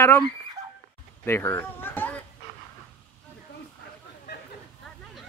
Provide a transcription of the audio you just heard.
At them. They hurt.